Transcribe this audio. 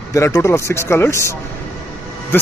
There are a total of 6 colors.